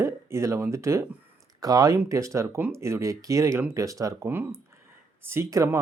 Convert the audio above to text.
இதில் வந்துட்டு காயும் டேஸ்ட்டாக இருக்கும், இதோடைய கீரைகளும் டேஸ்ட்டாக இருக்கும். சீக்கிரமாக.